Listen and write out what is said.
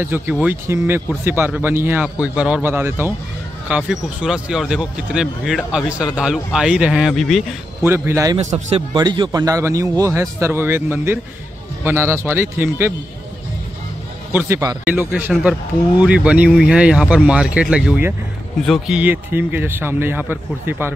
जो कि वही थीम में कुर्सी पार पे बनी है। आपको एक बार और बता देता हूँ, काफ़ी खूबसूरत सी। और देखो कितने भीड़ अभी श्रद्धालु आ ही रहे हैं अभी भी। पूरे भिलाई में सबसे बड़ी जो पंडाल बनी वो है सर्ववेद मंदिर बनारस वाली थीम पे कुर्सी पार। ये लोकेशन पर पूरी बनी हुई है, यहाँ पर मार्केट लगी हुई है जो कि ये थीम के जस्ट सामने यहाँ पर कुर्सी पार।